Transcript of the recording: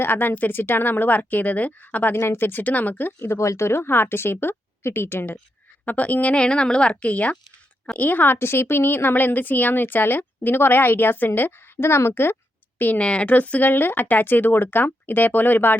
അതനുസരിച്ചിട്ടാണ് നമ്മൾ വർക്ക് ചെയ്തത്. അപ്പോൾ അതിനനുസരിച്ചിട്ട് നമുക്ക് ഇതുപോലത്തെ ഒരു ഹാർട്ട് ഷേപ്പ് കിട്ടിയിട്ടുണ്ട്. അപ്പോൾ ഇങ്ങനെയാണ് നമ്മൾ വർക്ക് ചെയ്യുക. ഈ ഹാർട്ട് ഷേപ്പ് ഇനി നമ്മൾ എന്ത് ചെയ്യാന്ന് വെച്ചാൽ ഇതിന് കുറേ ഐഡിയാസ് ഉണ്ട്. ഇത് നമുക്ക് പിന്നെ ഡ്രസ്സുകളിൽ അറ്റാച്ച് ചെയ്ത് കൊടുക്കാം. ഇതേപോലെ ഒരുപാട്.